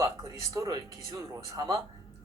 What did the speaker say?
그리스도를 기준으로 삼아.